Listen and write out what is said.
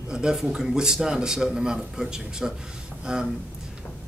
And therefore can withstand a certain amount of poaching. So.